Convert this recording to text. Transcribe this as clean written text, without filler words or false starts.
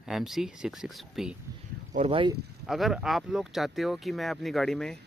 MC66P। और भाई अगर आप लोग चाहते हो कि मैं अपनी गाड़ी में